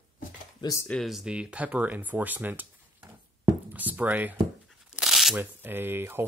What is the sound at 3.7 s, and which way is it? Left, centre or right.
Speech, right.